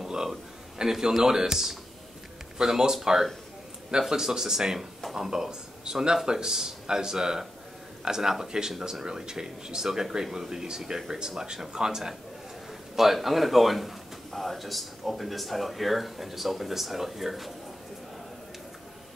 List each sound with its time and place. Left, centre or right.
0.0 s a man's voice: centre